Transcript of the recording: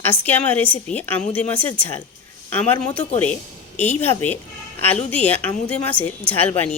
আজকে আমার রেসিপি আমুদে মাছের ঝাল। আমার মতো করে এইভাবে আলু দিয়ে আমুদে মাছের ঝাল বানিয়ে।